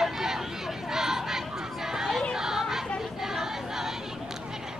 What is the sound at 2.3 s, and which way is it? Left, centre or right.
Chatter, centre.